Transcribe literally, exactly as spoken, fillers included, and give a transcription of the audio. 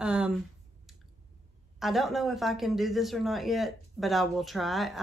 Um, I don't know if I can do this or not yet, but I will try.